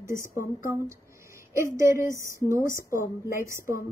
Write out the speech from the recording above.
The sperm count. If there is no sperm, live sperm.